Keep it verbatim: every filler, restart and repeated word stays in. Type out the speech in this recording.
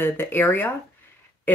The, the area.